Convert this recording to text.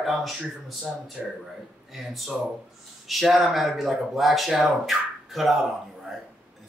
Down the street from a cemetery, right? And so Shadow Man would be like a black shadow and cut out on you, right? And